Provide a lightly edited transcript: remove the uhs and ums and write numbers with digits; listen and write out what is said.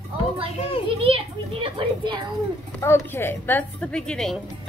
Oh my goodness, we need to put it down. Okay, that's the beginning.